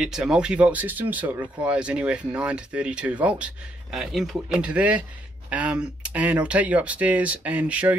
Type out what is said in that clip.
It's a multivolt system, so it requires anywhere from 9 to 32 volt input into there. And I'll take you upstairs and show